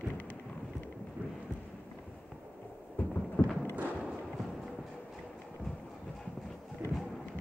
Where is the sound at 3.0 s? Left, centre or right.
Left.